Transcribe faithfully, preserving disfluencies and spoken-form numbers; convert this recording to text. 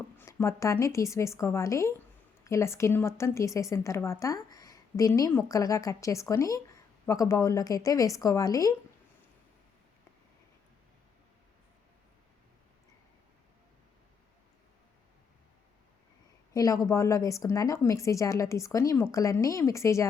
మొత్తాన్ని తీసివేసుకోవాలి. ఇలా స్కిన్ మొత్తం తీసేసిన తర్వాత దీన్ని ముక్కలుగా కట్ చేసుకొని ఒక బౌల్లోకి అయితే వేసుకోవాలి. ఇలా ఒక బౌల్లో వేసుకుందాన్ని ఒక మిక్సీ జార్లో తీసుకొని ఈ ముక్కలన్నీ మిక్సీ జార్.